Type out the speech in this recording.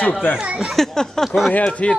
Tok det. Kom helt hit.